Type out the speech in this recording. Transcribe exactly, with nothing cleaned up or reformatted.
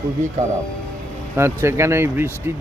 খুবই খারাপ। আচ্ছা, কেন এই বৃষ্টির?